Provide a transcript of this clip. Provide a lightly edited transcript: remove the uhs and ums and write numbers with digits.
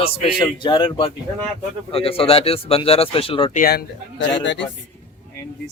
Special Jarer Bati. Okay, so that is Banjara special roti and curry, that is And this.